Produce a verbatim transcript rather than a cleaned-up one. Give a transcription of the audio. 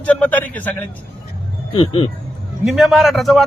जन्मतारीख आहे सगळ्यांची. निम्म्या महाराष्ट्राचं.